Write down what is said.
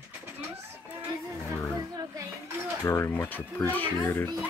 We're very much appreciated.